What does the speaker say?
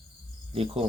เลขโค้ง